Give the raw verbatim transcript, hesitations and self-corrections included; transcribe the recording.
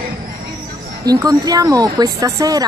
Incontriamo questa sera